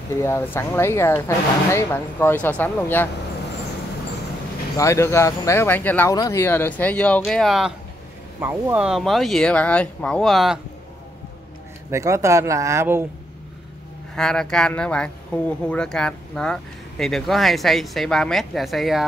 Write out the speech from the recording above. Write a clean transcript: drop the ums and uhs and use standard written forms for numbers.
Thì sẵn lấy ra thấy bạn coi so sánh luôn nha. Rồi được, không để các bạn chờ lâu nữa thì được sẽ vô cái mẫu mới gì các bạn ơi. Mẫu này có tên là Abu Huracan đó các bạn, Huracan đó. Thì được có hai xây, xây 3m và xây.